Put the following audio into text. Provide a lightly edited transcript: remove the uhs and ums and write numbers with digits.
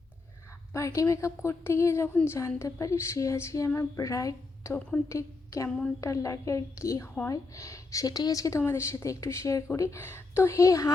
Party makeup করতে গিয়ে যখন জানতে পারি সে আজকে আমার ব্রাইড, তখন ঠিক কেমনটা লাগে আর কী হয় সেটাই আজকে তোমাদের সাথে একটু শেয়ার করি। তো হে।